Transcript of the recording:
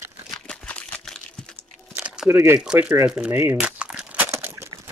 It's gonna get quicker at the names.